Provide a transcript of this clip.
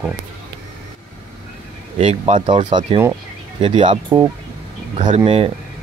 एक बात और साथियों, यदि आपको घर में